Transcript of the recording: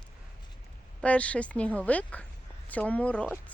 Перший сніговик в цьому році.